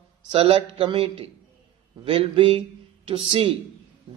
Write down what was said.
Select Committee will be to see.